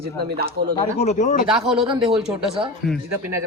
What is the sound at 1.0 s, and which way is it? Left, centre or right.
Speech, left.